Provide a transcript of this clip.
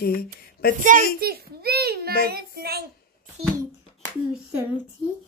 But see, 73 minus 19 270.